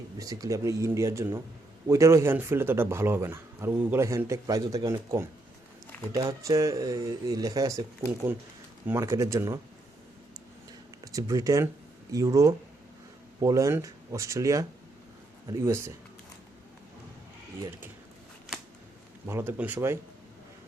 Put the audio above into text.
Basically আপনি ইন্ডিয়ার জন্য, ওইটারও হ্যান্ড ফিল এতটা ভালো হবে না। আর ওইগুলো হ্যান্ডটেক প্রাইসও থাকে অনেক কম। এটা হচ্ছে লেখা আছে কোন কোন মার্কেটের জন্য, হচ্ছে Britain, euro, Poland, Australia আর ইউএসএ, এই আর কি। ভালো থাকবেন সবাই।